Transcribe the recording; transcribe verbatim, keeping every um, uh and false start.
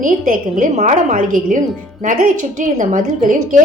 நீர்த்தேக்கங்களையும் மாட மாளிகைகளையும் நகரை சுற்றியிருந்த மதில்களையும்.